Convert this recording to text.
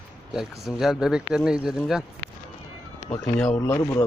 Gel kızım gel, bebeklerine gidelim gel. Bakın yavruları burada.